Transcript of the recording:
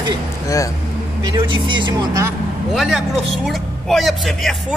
É. Pneu difícil de montar. Olha a grossura, olha pra você ver a força.